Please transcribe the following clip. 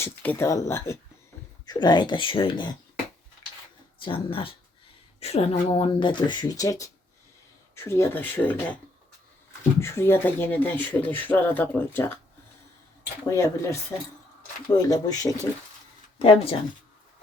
Çıt gitti vallahi. Şurayı da şöyle. Canlar. Şuranın önünde döşeyecek. Şuraya da şöyle. Şuraya da yeniden şöyle. Şuraya da koyacak. Koyabilirse. Böyle bu şekil. Değil mi canım?